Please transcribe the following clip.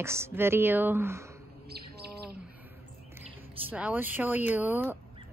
Next video. So I will show you.